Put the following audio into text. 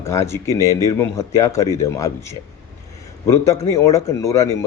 ઘા ઝીકીને નિર્મમ હત્યા કરી દેવામાં આવી છે. મૃતકની ઓળખ નુરાની.